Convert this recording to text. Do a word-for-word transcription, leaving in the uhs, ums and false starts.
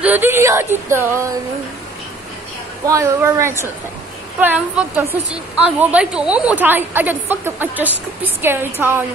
But I'm fucked up. I will like do one more time. I got fuck up. I just could be scary time.